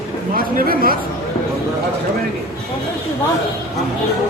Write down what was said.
মাছ নেবে? মাছ।